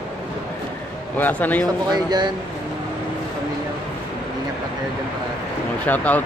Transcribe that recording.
O, asa na yung Basta po kayo dyan, yung pamilya ko. Ingat pa kayo dyan para. Oh, shout out.